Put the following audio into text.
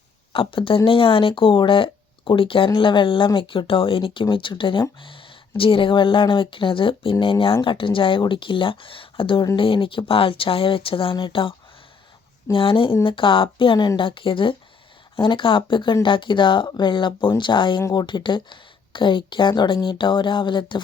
അപ്പം തന്നെ ഞാൻ കൂടെ കുടിക്കാനുള്ള വെള്ളം വെക്കും കേട്ടോ. എനിക്കും മിച്ചുട്ടനും ജീരക വെള്ളമാണ് വെക്കുന്നത്. പിന്നെ ഞാൻ കട്ടൻ ചായ കുടിക്കില്ല, അതുകൊണ്ട് എനിക്ക് പാൽ ചായ വെച്ചതാണ് കേട്ടോ. ഞാൻ ഇന്ന് കാപ്പിയാണ് ഉണ്ടാക്കിയത്. അങ്ങനെ കാപ്പിയൊക്കെ ഉണ്ടാക്കിയതാ വെള്ളപ്പവും ചായയും കൂട്ടിയിട്ട് കഴിക്കാൻ തുടങ്ങിയിട്ടോ രാവിലത്തെ.